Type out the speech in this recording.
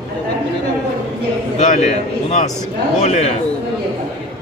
Далее у нас более